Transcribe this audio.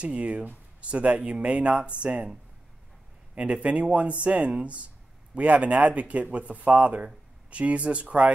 To you so that you may not sin. And if anyone sins, we have an advocate with the Father, Jesus Christ.